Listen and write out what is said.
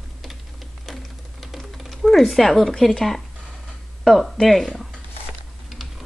Where is that little kitty cat? Oh, there you go.